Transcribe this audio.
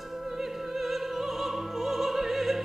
(no speech)